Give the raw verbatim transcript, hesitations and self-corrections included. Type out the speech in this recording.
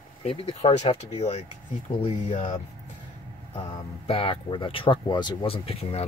Maybe the cars have to be like equally uh, um, back where that truck was. It wasn't picking that